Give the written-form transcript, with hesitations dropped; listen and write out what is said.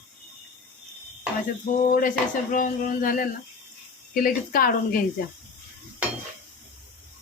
असे थोड्याशा अशा ब्राऊन ब्राऊन झाल्या ना की लगेच काढून घ्यायच्या.